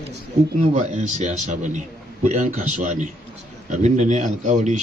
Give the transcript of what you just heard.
Ku kuma ba 'yan siyasa ba ne, ku 'yan kasuwa ne. Abinda ne alkawari.